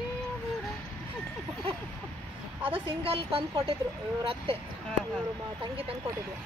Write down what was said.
ಅದು ಸಿಂಗಲ್ ತಂದು ಕೊಟ್ಟಿದ್ರು ಇವ್ರ ಅತ್ತೆ, ಇವರು ತಂಗಿ ತಂದು ಕೊಟ್ಟಿದ್ರು.